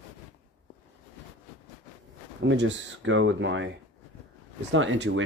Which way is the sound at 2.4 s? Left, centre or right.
Right.